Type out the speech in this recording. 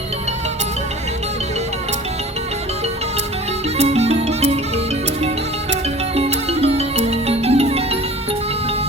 (no speech)